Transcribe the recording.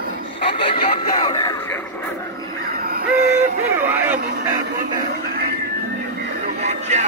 Something jumps out at you. I almost had one that time. Better watch out.